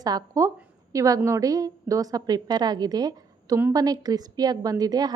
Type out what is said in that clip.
ಸಾಕು. ಇವಾಗ ನೋಡಿ, ದೋಸೆ ಪ್ರಿಪೇರ್ ಆಗಿದೆ. ತುಂಬಾ ಕ್ರಿಸ್ಪಿಯಾಗಿ ಬಂದಿದೆ.